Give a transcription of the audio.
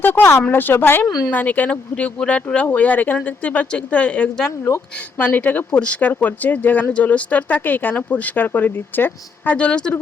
দেখো আমরা সবাই মানে এখানে ঘুরে ঘুরা টুরা হয়ে, আর এখানে দেখতে পাচ্ছি একজন লোক মানে এটাকে পরিষ্কার করছে, যেখানে জলস্তর থাকে এখানে পরিষ্কার করে দিচ্ছে। আর জলস্তর।